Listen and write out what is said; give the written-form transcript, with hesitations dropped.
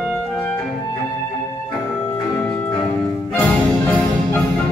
(no speech)